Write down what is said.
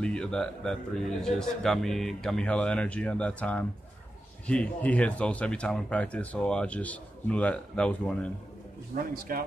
That three just got me hella energy at that time. He hits those every time in practice, so I just knew that that was going in. Running scout.